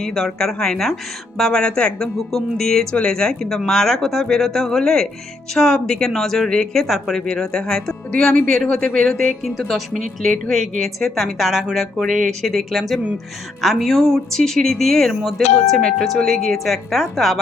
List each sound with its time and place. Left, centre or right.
0.0 s speech: centre
6.8 s speech: centre
7.2 s speech: centre
9.0 s speech: centre